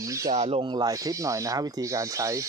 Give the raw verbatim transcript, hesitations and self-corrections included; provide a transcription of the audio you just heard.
จะลงหลายคลิปหน่อยนะฮะวิธีการใช้